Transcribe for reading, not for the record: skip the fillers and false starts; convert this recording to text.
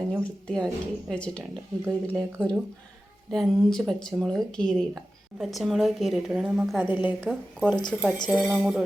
വൃത്തിയാക്കി വെച്ചിട്ടുണ്ട്. ഇപ്പോൾ ഇതിലേക്കൊരു 5 പച്ചമുളക് കീറിയിടാം. പച്ചമുളക് കീറിയിട്ടുണ്ട്. നമുക്കതിലേക്ക് കുറച്ച് പച്ചവെള്ളം കൂടി.